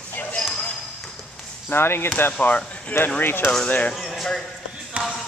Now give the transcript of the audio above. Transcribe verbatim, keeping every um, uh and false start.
No, I didn't get that part. It doesn't reach over there.